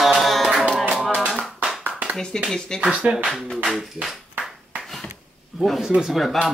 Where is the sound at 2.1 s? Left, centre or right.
Centre.